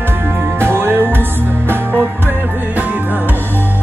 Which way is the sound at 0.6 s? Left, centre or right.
Right.